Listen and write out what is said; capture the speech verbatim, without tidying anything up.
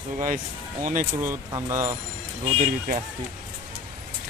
তো গাইস, অনেক রোদ, আমরা রোদের ভিতরে আসছি।